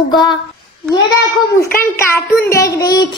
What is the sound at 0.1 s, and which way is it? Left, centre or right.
Speech, centre.